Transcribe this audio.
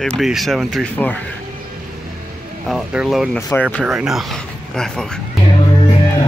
AB 734. Oh, they're loading the fire pit right now. Bye, folks.